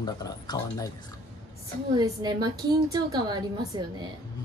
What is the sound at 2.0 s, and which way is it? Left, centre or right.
A woman's voice, centre.